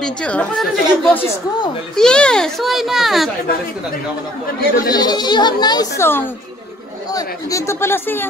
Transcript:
Video. Ako narinig yung boses ko. Yes, why not? You have nice song. Oh, dito pala siya.